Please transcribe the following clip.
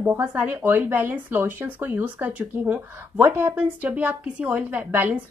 बहुत सारे oil balance lotions को यूज कर चुकी हूँ। What happens जब भी आप किसी ऑयल बैलेंस